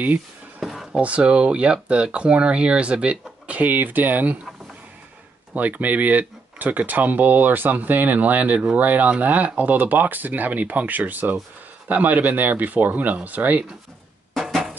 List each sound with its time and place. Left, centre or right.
0.6 s a sound: centre
0.9 s speech: right
5.5 s speech: right